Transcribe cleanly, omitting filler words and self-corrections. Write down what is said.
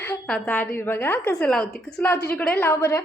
आता आणि बघा कसं लावते, कसं लावते तिकडे लाव बरं.